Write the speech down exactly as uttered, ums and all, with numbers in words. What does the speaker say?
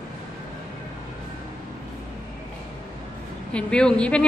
เห็นวิวอย่างนี้เป็นไง